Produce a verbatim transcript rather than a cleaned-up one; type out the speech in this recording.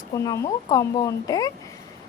తీసుకున్నాము కాంబో ఉంటే.